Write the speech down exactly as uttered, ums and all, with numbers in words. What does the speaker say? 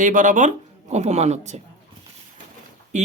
এই বরাবর কম্পমান হচ্ছে।